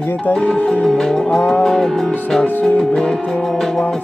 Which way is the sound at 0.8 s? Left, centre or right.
Centre.